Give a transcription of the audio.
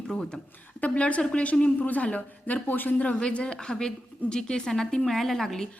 Improve होतं. आता blood circulation improve झालं, जर पोषणद्रव्ये जर हवेत जी केसांना ती मिळायला लागली.